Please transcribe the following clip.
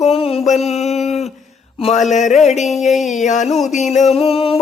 கொம்பன் மலரடியை அனுதினமும்.